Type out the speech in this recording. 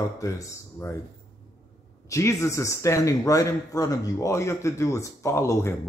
This, like, Jesus is standing right in front of you. All you have to do is follow him.